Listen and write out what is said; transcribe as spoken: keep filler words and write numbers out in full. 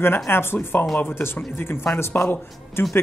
You're gonna absolutely fall in love with this one. If you can find this bottle, do pick